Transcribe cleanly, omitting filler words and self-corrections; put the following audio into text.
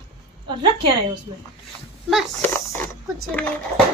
और रख क्या रहे हो उसमें? बस कुछ नहीं।